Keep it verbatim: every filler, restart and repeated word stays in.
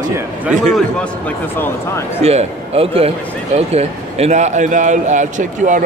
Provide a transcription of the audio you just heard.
Yeah, 'cause I literally bust like this all the time. So Yeah. Okay. Okay. And I and I'll, I'll check you out.